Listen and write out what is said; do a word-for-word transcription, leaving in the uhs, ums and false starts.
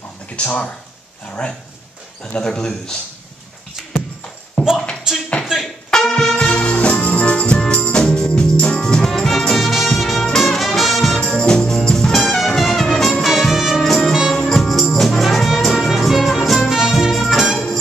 On the guitar. All right, another blues. One, two, three.